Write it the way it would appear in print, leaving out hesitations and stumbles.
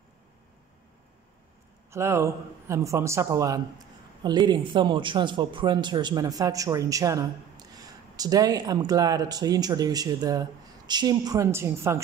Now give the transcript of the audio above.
Hello, I'm from SuperOne, a leading thermal transfer printers manufacturer in China. Today, I'm glad to introduce you the chain printing function.